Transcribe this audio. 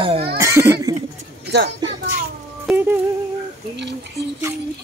Isa.